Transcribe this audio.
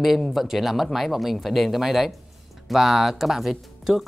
Bên vận chuyển làm mất máy, bọn mình phải đền cái máy đấy. Và các bạn phải trước.